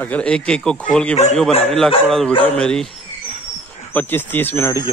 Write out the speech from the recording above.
अगर एक एक को खोल के वीडियो बनाने लग पड़ा तो वीडियो मेरी 25-30 मिनट की।